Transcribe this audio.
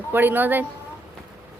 પડી ન જાય.